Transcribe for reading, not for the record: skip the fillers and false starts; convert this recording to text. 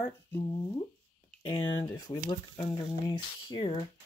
And if we look underneath here,